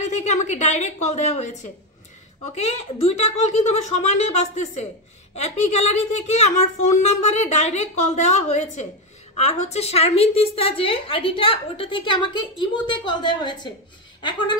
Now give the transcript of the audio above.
থেকে আমাকে direct call দেওয়া হয়েছে। ওকে, দুইটা কল কিন্তু আমার সমানে বাজতেছে। অ্যাপি গ্যালারি থেকে আমার ফোন নাম্বারে ডাইরেক্ট কল দেওয়া হয়েছে, আর হচ্ছে শারমিন তিস্তা যে আইডিটা, ওইটা থেকে আমাকে ইমোতে কল দেওয়া হয়েছে। এখন আমি